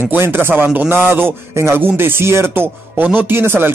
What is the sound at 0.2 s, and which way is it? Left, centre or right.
Speech, right.